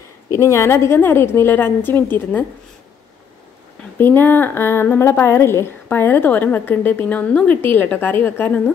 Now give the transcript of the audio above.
പിന്നെ ഞാനധികം നേരം ഇരുന്നില്ല, ഒരു 5 മിനിറ്റ് ഇരുന്ന്. പിന്നെ നമ്മളെ പയറില്ലേ, പയറ് തോരൻ വെക്കുന്നുണ്ട്. പിന്നെ ഒന്നും കിട്ടിയില്ല കേട്ടോ കറി വെക്കാനൊന്നും.